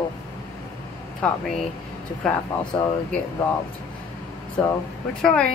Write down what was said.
taught me to craft also and get involved. So we're trying.